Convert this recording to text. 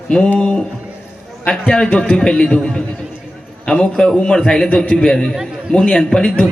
હું અત્યારે ધોતું પહેરી લીધું. અમુક ઉંમર થાય એટલે ધોતું પહેરી. હું નાનપણથી જ.